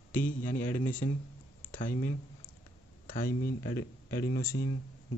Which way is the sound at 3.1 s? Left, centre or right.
Left.